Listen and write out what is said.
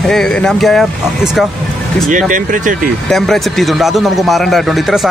നാം ക്യാ ഇസ്കാ? ये temperature T. Temperature teeth ഉണ്ട്, അതും നമുക്ക് മാറേണ്ടതായിട്ടുണ്ട്. ഇത്ര.